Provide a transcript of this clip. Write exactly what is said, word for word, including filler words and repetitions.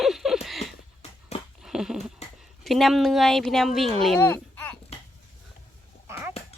พี่แนมเหนื่อย พี่แนมวิ่งเล่น